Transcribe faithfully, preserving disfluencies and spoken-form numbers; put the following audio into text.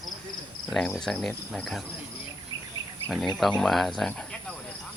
แรงไปสักนิดนะครับ วันนี้ต้องมาสัก